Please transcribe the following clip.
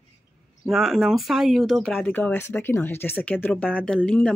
Não, não saiu dobrada igual essa daqui não, gente. Essa aqui é dobrada linda,